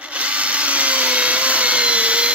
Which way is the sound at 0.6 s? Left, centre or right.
Right.